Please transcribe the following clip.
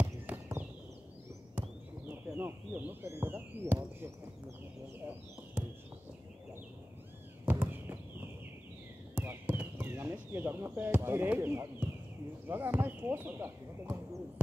Meu pé não, aqui, ó, meu pé tem que jogar aqui, ó. 3, 4. Na minha esquerda, joga meu pé direito. Joga mais força, cara.